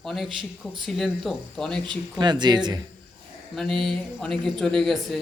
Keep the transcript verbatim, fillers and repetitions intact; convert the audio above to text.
অনেক শিক্ষক ছিলেন তো তো অনেক শিক্ষক হ্যাঁ, জি জি। মানে অনেকে চলে গেছে।